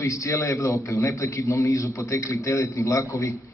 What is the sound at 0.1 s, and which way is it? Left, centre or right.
A man's voice, left.